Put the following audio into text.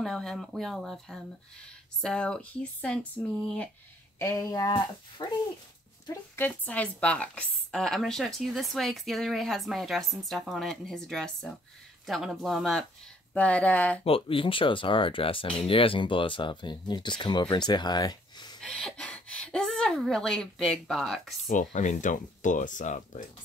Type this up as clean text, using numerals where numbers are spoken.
Know him. We all love him. So he sent me a pretty good sized box. I'm going to show it to you this way because the other way has my address and stuff on it and his address, so don't want to blow him up. But, well, you can show us our address. I mean, you guys can blow us up. You can just come over and say hi. This is a really big box. Well, I mean, don't blow us up, but...